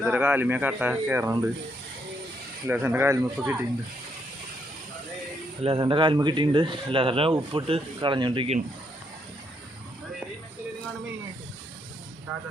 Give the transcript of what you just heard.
ഇതൊരു കാലുമേ കട്ട കയറുന്നുണ്ട്. ഉല്ലാസന്റെ കാലുമ ഇപ്പോൾ കിട്ടിയിട്ടുണ്ട്. ഉല്ലാസന്റെ കാലുമ കിട്ടിയിട്ടുണ്ട്. ഉല്ലാസന്റെ ഉപ്പിട്ട് കളഞ്ഞുകൊണ്ടിരിക്കുകയാണ്.